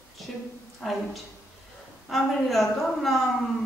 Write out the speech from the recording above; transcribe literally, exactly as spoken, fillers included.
Și aici. Am venit la doamna, am